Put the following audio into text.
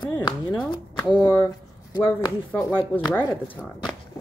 Him, you know? Or whoever he felt like was right at the time.